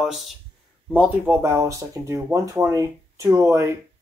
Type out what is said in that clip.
Multivolt ballast that can do 120, 208,